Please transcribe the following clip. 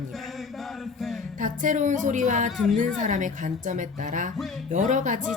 다채로운 소리와 듣는 사람의 관점에 따라 여러 가지.